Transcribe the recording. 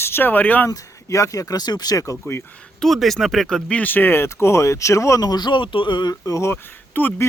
Ще варіант, як я красив пшикалкою. Тут десь, наприклад, більше такого червоного, жовтого, тут більше.